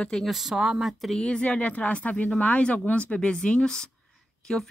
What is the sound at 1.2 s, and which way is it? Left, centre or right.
Speech, left.